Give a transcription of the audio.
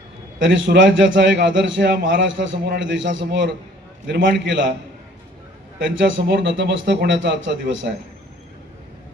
त्यांनी सुराज्याचा एक आदर्श या महाराष्ट्रासमोर आणि देशासमोर निर्माण केला, त्यांच्यासमोर नतमस्तक होण्याचा आजचा दिवस आहे.